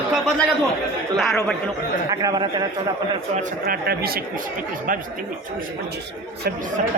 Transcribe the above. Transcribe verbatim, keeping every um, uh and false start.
दहा रुपये किलो. अकरा, बारा, तेरा, चौदा, पंधरा, सोळा, सतरा, अठरा, वीस, एकवीस, एकवीस, बावीस, तेवीस, चोवीस, पंचवीस, सव्वीस, सत्तावीस.